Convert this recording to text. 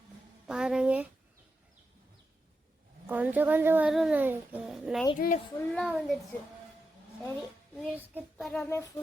பாருங்க, கொஞ்சம் கொஞ்சம் வரும் நினைக்கிறேன். நைட்டில் ஃபுல்லாக வந்துடுச்சு. சரி, வீடியோ ஸ்கிப் பண்ணாமல்.